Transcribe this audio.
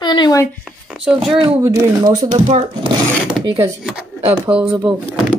Anyway, so Jerry will be doing most of the part because opposable.